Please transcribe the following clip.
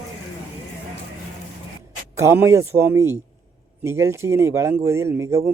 காமைய சுவாமி நிகழ்ச்சியினை வழங்குவதில் மிகவும்.